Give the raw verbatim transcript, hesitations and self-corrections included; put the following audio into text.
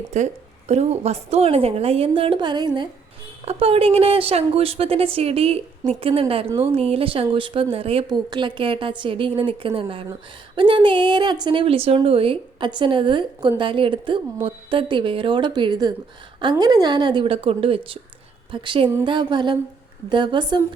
ഒരു വസ്തുവാണ്, ഞങ്ങൾ അയ്യെന്നാണ് പറയുന്നത്. അപ്പോൾ അവിടെ ഇങ്ങനെ ശംഖുപുഷ്പത്തിന്റെ ചെടി നിൽക്കുന്നുണ്ടായിരുന്നു. നീല ശംഖുപുഷ്പം നിറയെ പൂക്കളൊക്കെ ആയിട്ട് ആ ചെടി ഇങ്ങനെ നിൽക്കുന്നുണ്ടായിരുന്നു. അപ്പം ഞാൻ നേരെ അച്ഛനെ വിളിച്ചുകൊണ്ട് പോയി. അച്ഛനത് കുന്താലി എടുത്ത് മൊത്തത്തിൽ വേരോടെ പിഴുതു തന്നു. അങ്ങനെ ഞാനതിവിടെ കൊണ്ടുവച്ചു. പക്ഷെ എന്താ ഫലം? ദിവസം.